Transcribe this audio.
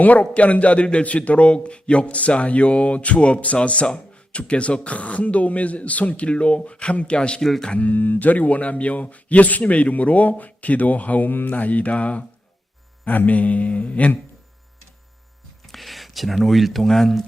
영화롭게 하는 자들이 될 수 있도록 역사하여 주옵소서. 주께서 큰 도움의 손길로 함께 하시기를 간절히 원하며 예수님의 이름으로 기도하옵나이다. 아멘. 지난 5일 동안